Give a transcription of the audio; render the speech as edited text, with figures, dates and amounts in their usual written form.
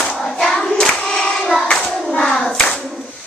Chăm ne wa ưng bao su.